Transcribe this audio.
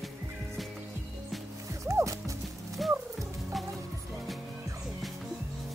(no speech)